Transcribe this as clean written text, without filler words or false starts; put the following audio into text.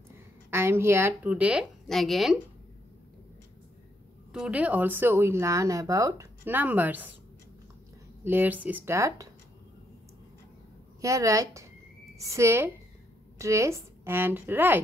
I am here today again. Today also we learn about numbers. Let's start. Here write, say, trace and write.